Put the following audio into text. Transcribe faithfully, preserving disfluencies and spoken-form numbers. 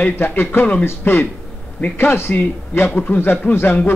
Ita economy speed, ni kasi ya kutunza tunza nguvu.